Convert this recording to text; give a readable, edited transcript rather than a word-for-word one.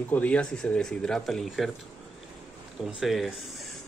5 días y se deshidrata el injerto. Entonces,